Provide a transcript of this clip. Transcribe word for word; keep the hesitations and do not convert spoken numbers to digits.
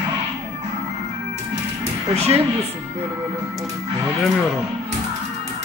O şey mi diyorsun böyle böyle? Bunu demiyorum.